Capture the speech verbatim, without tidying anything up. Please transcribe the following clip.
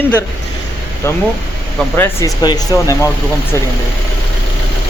Тому компресії, скоріш всього, нема в другому циліндрі.